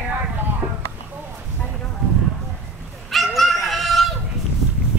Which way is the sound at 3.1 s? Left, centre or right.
Centre.